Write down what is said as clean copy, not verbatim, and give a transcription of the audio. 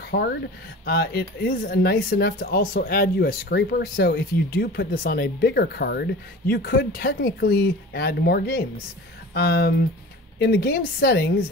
Card. It is nice enough to also add you a scraper, so if you do put this on a bigger card, you could technically add more games. In the game settings,